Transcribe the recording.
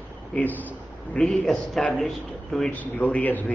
is re-established to its glorious way.